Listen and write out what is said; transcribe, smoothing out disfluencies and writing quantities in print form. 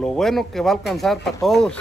Lo bueno que va a alcanzar para todos.